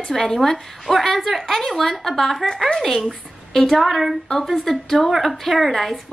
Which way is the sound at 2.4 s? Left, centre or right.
Left.